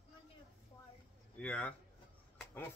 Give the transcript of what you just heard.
I'm gonna do a fart. Yeah. I'm gonna.